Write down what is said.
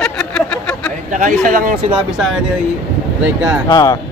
Ay, tsaka isa lang ang sinabi sa akin ni Reka. Ah.